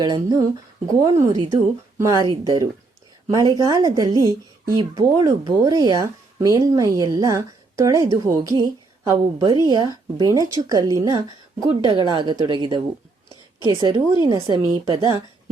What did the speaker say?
ಗಳನ್ನು ಗೋಣ್ಮುರಿದು ಮಾರಿದ್ದರು. ಮಳೆಗಾಲದಲ್ಲಿ ಈ ಬೋಳು ಬೋರೆಯ ಮೇಲ್ಮೈಯೆಲ್ಲ ತೊಳೆದು ಹೋಗಿ ಅವು ಬರಿಯ ಬೆಣಚು ಕಲ್ಲಿನ ಗುಡ್ಡಗಳಾಗತೊಡಗಿದವು. ಕೆಸರೂರಿನ ಸಮೀಪದ.